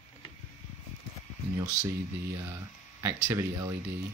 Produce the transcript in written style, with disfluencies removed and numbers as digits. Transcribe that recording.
And you'll see the activity LED.